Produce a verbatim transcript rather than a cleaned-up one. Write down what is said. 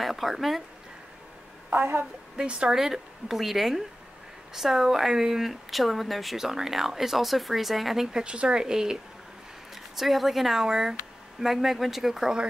My apartment. I have, they started bleeding, so I'm chilling with no shoes on right now. It's also freezing. I think pictures are at eight. So we have like an hour. Meg Meg went to go curl her